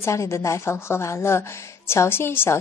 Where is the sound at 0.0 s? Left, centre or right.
Left.